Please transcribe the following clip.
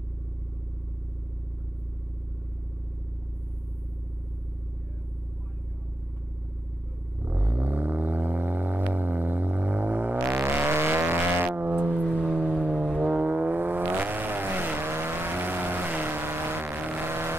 (no speech)